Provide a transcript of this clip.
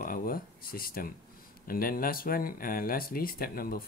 Our system. And then last one, lastly, step number.